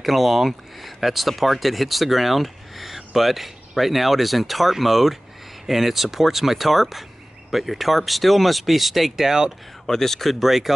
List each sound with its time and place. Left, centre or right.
0.0 s speech: centre
9.8 s speech: centre
10.4 s speech: centre